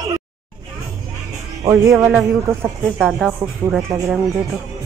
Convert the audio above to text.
और ये वाला व्यू तो सबसे ज़्यादा खूबसूरत लग रहा है मुझे तो।